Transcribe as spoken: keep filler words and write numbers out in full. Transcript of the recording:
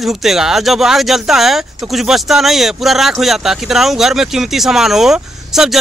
भुगतेगा। और जब आग जलता है तो कुछ बचता नहीं है, पूरा राख हो जाता है। कितना घर में कीमती सामान हो सब।